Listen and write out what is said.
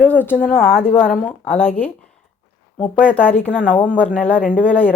ఈరోజు వచ్చిందను ఆదివారము, అలాగే 30 తారీఖున నవంబర్ నెల 2020.